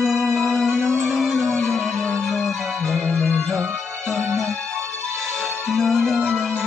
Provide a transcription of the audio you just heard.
La la la la la la la la la la la. La la la.